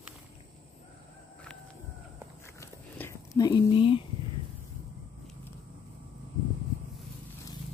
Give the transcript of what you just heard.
Nah, ini.